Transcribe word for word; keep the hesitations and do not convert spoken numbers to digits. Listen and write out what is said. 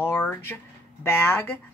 Large bag.